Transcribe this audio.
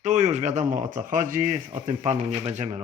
Tu już wiadomo, o co chodzi, o tym panu nie będziemy.